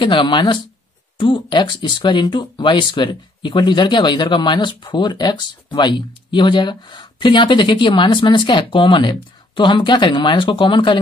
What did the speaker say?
कितना होगा -2x square into y square equal to इधर क्या होगा, इधर का -4xy ये हो जाएगा। फिर यहाँ पे देखिए कि ये माइनस माइनस क्या है, कॉमन है, तो हम क्या करेंगे, माइनस को कॉमन कर लेंगे।